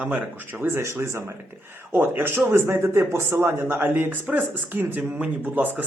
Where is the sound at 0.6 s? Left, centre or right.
Right.